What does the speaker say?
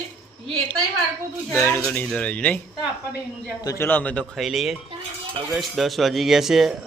દહીંનું તો નહીં ધરાયું નહીં. તો ચલો, અમે તો ખાઈ લઈએ. તો ગઈસ, 10 વાગી ગયા છે.